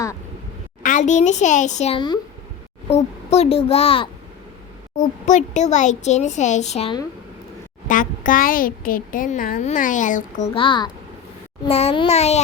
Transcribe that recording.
അതിനുശേഷം ഉപ്പിടുക. ഉപ്പിട്ട് വഴറ്റിയതിന് ശേഷം തക്കാളി ഇട്ടിട്ട് നന്നായി ഇളക്കുക. നന്നായി.